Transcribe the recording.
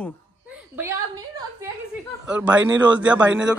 भैया आपने नहीं रोक दिया किसी को? और भाई ने रोज दिया, भाई ने तो।